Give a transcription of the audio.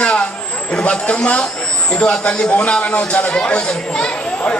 ఇటు బతుకమ్మ, ఇటు ఆ తల్లి బోనాలను చాలా గొప్పగా జరుపుకుంటారు.